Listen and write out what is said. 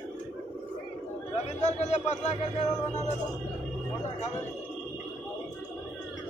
रविंदर के लिए पतला करके रोल बना दे तो मोटा खावे।